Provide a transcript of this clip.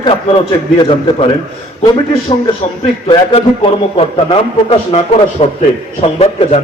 আপনারাও চেক দিয়ে জানতে পারেন। কমিটির সঙ্গে সম্পৃক্ত একাধিক কর্মকর্তা নাম প্রকাশ না করার শর্তে সংবাদকে।